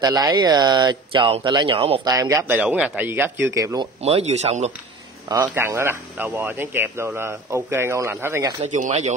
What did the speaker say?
Tay lái tròn, tay lái nhỏ, một tay em gáp đầy đủ nha, tại vì gáp chưa kịp luôn, mới vừa xong luôn. Đó, cần đó nè, đầu bò chén kẹp đồ là ok ngon lành hết rồi nha. Nói chung máy.